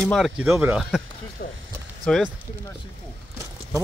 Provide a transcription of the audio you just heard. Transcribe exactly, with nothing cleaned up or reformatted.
Marki, dobra. Co jest? czternaście i pół. No.